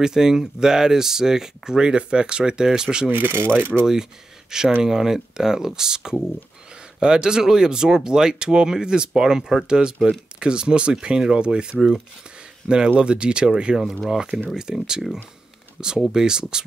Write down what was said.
Everything. That is sick. Great effects right there, especially when you get the light really shining on it. That looks cool. It doesn't really absorb light too well. Maybe this bottom part does, but because it's mostly painted all the way through. And then I love the detail right here on the rock and everything too. This whole base looks